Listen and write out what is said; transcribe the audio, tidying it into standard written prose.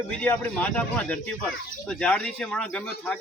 બીજી આપણી માતા પણ ધરતી પર તો ઝાડ નીચે માણસ ગમે થાકી.